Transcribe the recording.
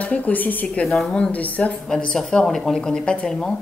Truc aussi, c'est que dans le monde du surf, des surfeurs, on les connaît pas tellement.